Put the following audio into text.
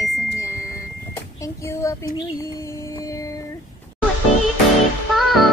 Sonia. Thank you. Happy New Year!